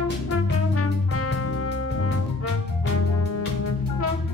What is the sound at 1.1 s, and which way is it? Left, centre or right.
Music, left.